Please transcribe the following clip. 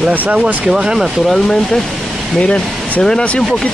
Las aguas que bajan naturalmente, miren, se ven así un poquito.